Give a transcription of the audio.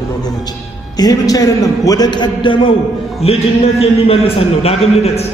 ወገኖች። ይሄ ብቻ አይደለም፣ ወደ ቀደመው ልጅነት የሚመልሰን ነው ዳግም ልደት።